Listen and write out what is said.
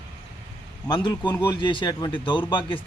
మందులు కొనుగోలు చేసేటువంటి దౌర్భాగ్య.